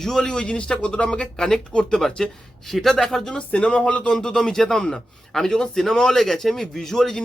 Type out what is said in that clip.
Visually ওই জিনিসটা কতটা আমাকে কানেক্ট করতে পারছে সেটা দেখার জন্য সিনেমা হলে তো অন্তত আমি যেতাম না। আমি যখন সিনেমা হলে গেছি, আমি ভিজুয়ালি।